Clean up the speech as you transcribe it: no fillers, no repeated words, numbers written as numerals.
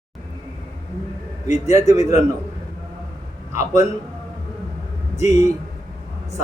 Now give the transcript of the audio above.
विद्यार्थी मित्रांनो, आपण जी